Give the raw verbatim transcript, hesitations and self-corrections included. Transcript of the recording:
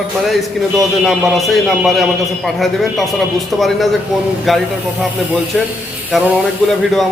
মানে স্ক্রিনে দেওয়া যে নাম্বার আছে, এই নাম্বারে আমার কাছে পাঠিয়ে দেবেন। তাছাড়া বুঝতে পারি না যে কোন গাড়িটার কথা আপনি বলছেন, কারণ অনেকগুলো ভিডিও।